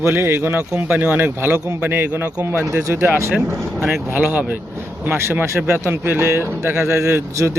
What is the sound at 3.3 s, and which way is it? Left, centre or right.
Speech, centre.